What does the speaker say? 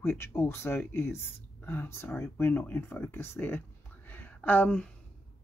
Which also is, oh, sorry, we're not in focus there.